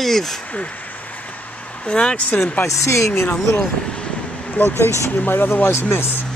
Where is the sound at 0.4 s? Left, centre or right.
Left.